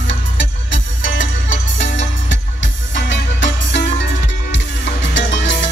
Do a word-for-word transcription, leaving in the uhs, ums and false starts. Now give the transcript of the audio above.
(no speech)